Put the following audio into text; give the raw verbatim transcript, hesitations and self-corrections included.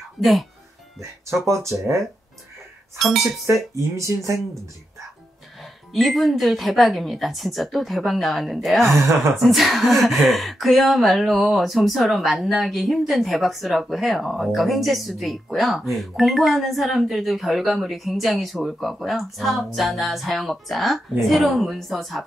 네. 네, 첫 번째, 삼십 세 임신생 분들입니다. 이분들 대박입니다. 진짜 또 대박 나왔는데요. 진짜 네. 그야말로 좀처럼 만나기 힘든 대박수라고 해요. 그러니까 오. 횡재수도 있고요. 예. 공부하는 사람들도 결과물이 굉장히 좋을 거고요. 사업자나 자영업자, 예. 새로운 문서 잡